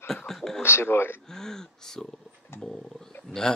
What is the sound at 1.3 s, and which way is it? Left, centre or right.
Speech, centre.